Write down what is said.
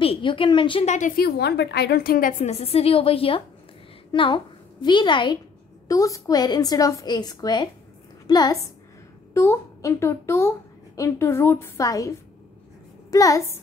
B. You can mention that if you want, but I don't think that's necessary over here. Now we write 2 square instead of a square plus 2 into 2 into root 5 plus.